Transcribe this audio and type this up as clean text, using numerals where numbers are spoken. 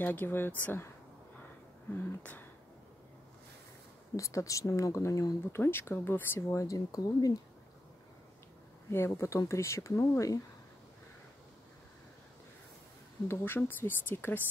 Вытягиваются. Вот. Достаточно много на нем бутончиков. Был всего один клубень. Я его потом прищипнула, и должен цвести красиво.